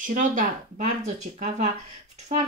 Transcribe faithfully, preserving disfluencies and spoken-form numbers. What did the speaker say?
Środa bardzo ciekawa. W czwartek.